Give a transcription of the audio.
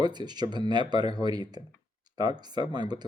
Щоб не перегоріти. Так, все має бути.